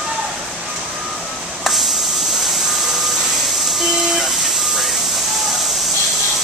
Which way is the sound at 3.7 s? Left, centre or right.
Centre.